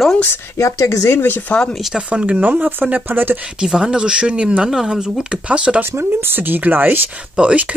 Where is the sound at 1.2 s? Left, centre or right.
Left.